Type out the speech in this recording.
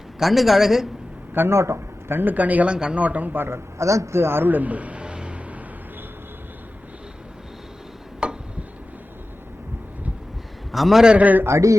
கண்ணுக்கு அழகு கண்ணோட்டம், கண்ணுக்கு அணிகலம் கண்ணோட்டம்னு பாடுறார். அதான் அருள் என்பது. அமரர்கள் அடி.